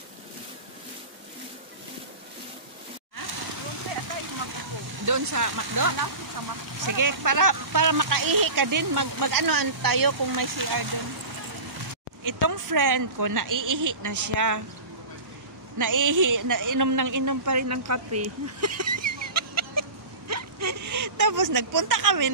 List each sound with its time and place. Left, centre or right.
5.0 s speech: right
12.3 s speech: right
15.8 s speech: right
19.3 s chicken: right